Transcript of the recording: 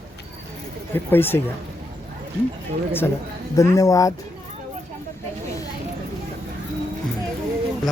हे पैसे घ्या. चला, धन्यवाद.